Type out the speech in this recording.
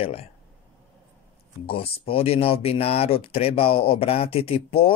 Gospodinov bi narod trebao obratiti